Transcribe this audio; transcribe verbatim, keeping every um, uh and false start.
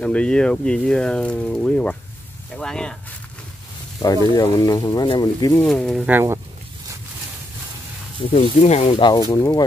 Em đi với Út Di với Quý các bạn. Chào các bạn nha. Rồi bây giờ mình mấy anh em mình kiếm hang các bạn. Khi mình kiếm hang đầu mình mới quay.